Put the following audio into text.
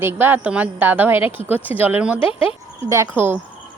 দেখবা তোমার দাদা ভাইরা কি করছে জলের মধ্যে, দেখো।